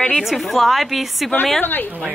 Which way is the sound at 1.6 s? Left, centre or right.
Left.